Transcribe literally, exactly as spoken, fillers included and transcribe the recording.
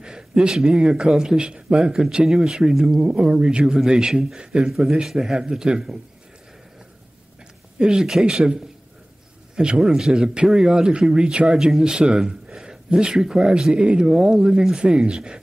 This being accomplished by a continuous renewal or rejuvenation, and for this they have the temple. It is a case of, as Hornung says, of periodically recharging the sun. This requires the aid of all living things.